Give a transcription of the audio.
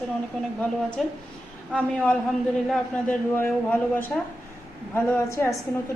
অনেক অনেক ভালো আছেন। আমিও আলহামদুলিল্লাহ আপনাদের দোয়ায় ও ভালোবাসা ভালো আছি। আজকে নতুন।